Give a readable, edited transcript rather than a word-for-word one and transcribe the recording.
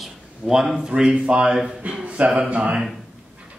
13579.